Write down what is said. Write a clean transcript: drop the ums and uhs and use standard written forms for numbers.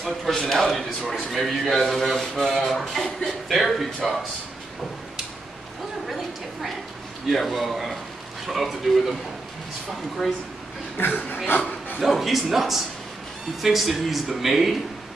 Split personality disorder, so maybe you guys will have therapy talks. Those are really different. Yeah, well, I don't know what to do with him. He's fucking crazy. Really? No, he's nuts. He thinks that he's the maid.